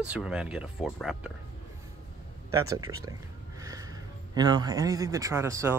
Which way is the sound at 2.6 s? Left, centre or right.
Right.